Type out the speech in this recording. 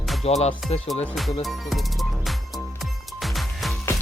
আর জল আসছে, চলে এসছে, চলে এসছে, চলে এসছে।